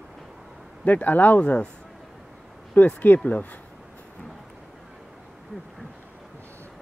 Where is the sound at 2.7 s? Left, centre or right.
Left.